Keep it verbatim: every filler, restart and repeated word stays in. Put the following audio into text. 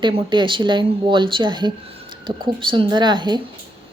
मोठी अशी लाईन बॉलची आहे, तर खूप सुंदर आहे.